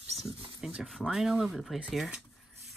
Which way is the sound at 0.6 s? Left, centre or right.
Centre.